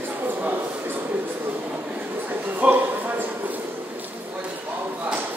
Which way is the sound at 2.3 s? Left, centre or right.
Right.